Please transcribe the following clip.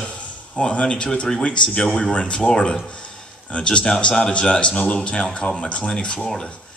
What, honey, 2 or 3 weeks ago we were in Florida, just outside of Jackson, a little town called Macclenny, Florida.